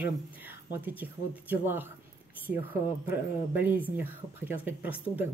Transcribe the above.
Вот этих вот делах, всех болезнях, хотела сказать, простудах.